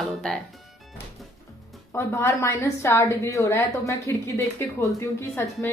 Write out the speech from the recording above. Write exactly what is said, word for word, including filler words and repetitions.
होता है। और बाहर माइनस चार डिग्री हो रहा है, तो मैं खिड़की देख के खोलती हूँ कि सच में।